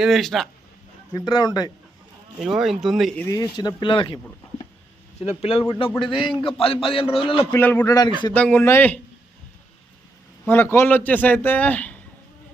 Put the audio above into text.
ఏది వేసినా తింటూనే ఉంటాయి. ఇగో ఇంత ఉంది. ఇది చిన్న పిల్లలకి. ఇప్పుడు చిన్న పిల్లలు పుట్టినప్పుడు ఇది ఇంకా 10-15 రోజులలో పిల్లలు పుట్టడానికి సిద్ధంగా ఉన్నాయి. మన కోళ్ళు వచ్చేసి అయితే.